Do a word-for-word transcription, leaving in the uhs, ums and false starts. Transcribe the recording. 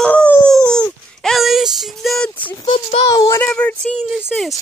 L S U, the football, whatever team this is.